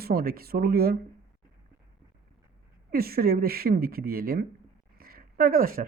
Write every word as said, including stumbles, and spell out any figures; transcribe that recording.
Sonraki soruluyor. Biz şuraya bir de şimdiki diyelim. Arkadaşlar.